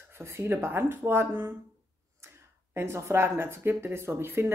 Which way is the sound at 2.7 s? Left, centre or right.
Right.